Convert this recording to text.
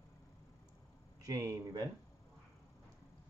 Jamie Benn.